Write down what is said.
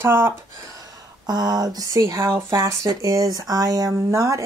Top to see how fast it is. I am not